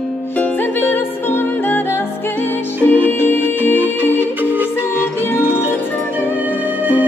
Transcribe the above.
Sind wir das Wunder, das geschieht? Ich sag ja zu dir.